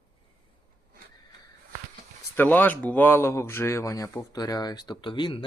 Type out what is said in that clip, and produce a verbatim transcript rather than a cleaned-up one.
Стелаж бувалого вживання, повторяюсь, тобто він не.